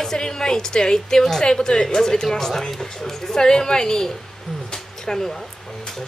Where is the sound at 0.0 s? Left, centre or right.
Centre.